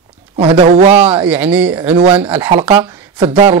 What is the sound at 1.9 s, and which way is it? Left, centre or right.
Speech, centre.